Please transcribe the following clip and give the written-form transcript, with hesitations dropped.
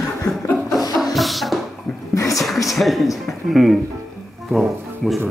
めちゃくちゃいいじゃん。うん。面白い。